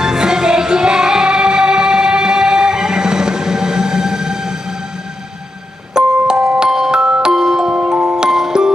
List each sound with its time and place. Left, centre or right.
0.0 s music: right
5.9 s music: right
7.0 s music: right
7.3 s music: centre
8.3 s music: centre